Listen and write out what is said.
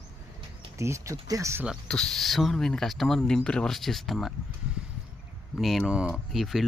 తీసి చూస్తే అసలు తుస్సు అని పోయింది. కస్టమర్ని దింపి రివర్స్ చేస్తున్నా. నేను ఈ ఫీల్డ్.